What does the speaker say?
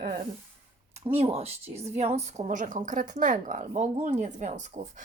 miłości, związku, może konkretnego, albo ogólnie związków.